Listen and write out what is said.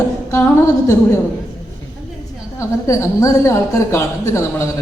കാണാതെ തെറിവിളി പറഞ്ഞു. അത് അവരുടെ എന്നാലല്ലേ ആൾക്കാർ കാണും. എന്തിനാ നമ്മളങ്ങനെ?